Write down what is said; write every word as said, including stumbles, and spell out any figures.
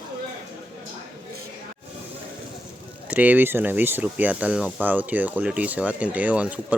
ત્રેવીસો ને વીસ રૂપિયા તલનો ભાવ થયો. ક્વોલિટી છે વાત કરીએ તો એ વન સુપર.